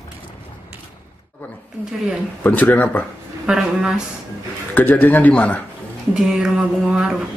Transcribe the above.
Apa nih? Pencurian. Pencurian apa? Barang emas. Kejadiannya di mana? Di rumah Bungawaru.